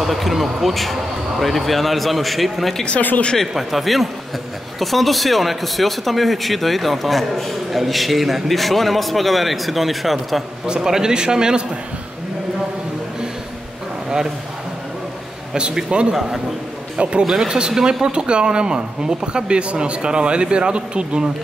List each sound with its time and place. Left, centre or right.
0.0 s speech: centre
10.7 s speech: centre
15.5 s speech: right
17.2 s speech: centre